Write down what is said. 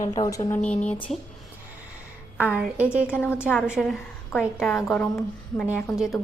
ওর জন্য নিয়ে নিয়েছি। আর এই যে এখানে হচ্ছে আরুষের কয়েকটা গরম, মানে এখন যেহেতু